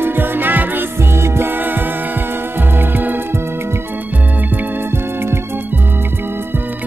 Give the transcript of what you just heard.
Ndụ na-arụsi ike.